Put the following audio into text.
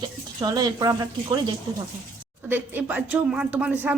চলো এরপর আমরা কি করে দেখতে থাকো। তো দেখতেই পাচ্ছ মা তোমাদের সামনে।